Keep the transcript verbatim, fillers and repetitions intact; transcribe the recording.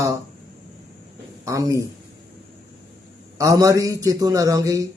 আমি আমারই চেতনা রঙে।